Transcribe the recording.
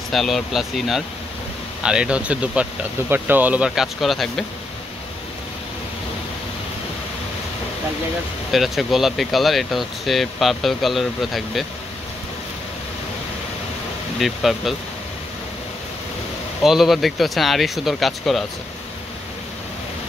Salwar plus inner. আর এটা হচ্ছে dupatta, dupatta all over কাজ করা থাকবে। তো এটা হচ্ছে গোলাপি কালার, এটা হচ্ছে পার্পল কালারের উপরে থাকবে, deep purple. All over দেখতে পাচ্ছেন আড়ি সুতোর কাজ করা আছে।